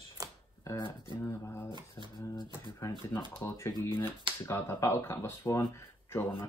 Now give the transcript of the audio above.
At the end of the battle, if your opponent did not call a trigger unit to guard that battle, count +1, draw one.